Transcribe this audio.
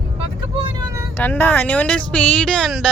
കണ്ട അനുവിന്റെ സ്പീഡ് കണ്ട.